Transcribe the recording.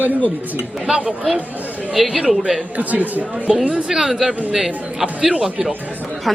하는 건 있지. 막 먹고 얘기를 오래 해. 그치. 먹는 시간은 짧은데 앞뒤로가 길어.